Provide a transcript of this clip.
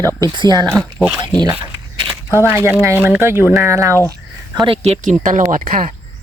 ดอกเป็ดเสียแล้วปลูกไว้นี่ละ เพราะว่ายังไงมันก็อยู่นาเราเขาได้เก็บกินตลอดค่ะ